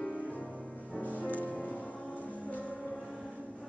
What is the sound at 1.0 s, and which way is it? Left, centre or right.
Music, left.